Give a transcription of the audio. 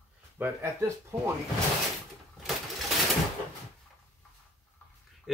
But at this point,